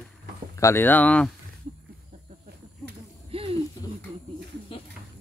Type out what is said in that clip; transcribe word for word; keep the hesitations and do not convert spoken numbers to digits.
Calidad, ¿va?